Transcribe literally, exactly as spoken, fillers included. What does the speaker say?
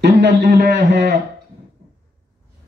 إن الإله.